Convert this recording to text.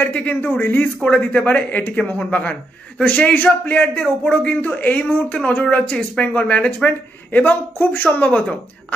প্লেয়ারকে কিন্তু রিলিজ করে দিতে পারে এটিকে মোহনবাগান। তো সেই সব প্লেয়ারদের ওপরও কিন্তু এই মুহূর্তে নজর রাখছে ইস্টবেঙ্গল ম্যানেজমেন্ট এবং খুব সম্ভবত